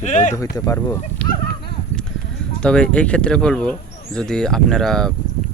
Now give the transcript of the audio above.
বৈধ হইতে পারবো? তবে এই ক্ষেত্রে বলবো, যদি আপনারা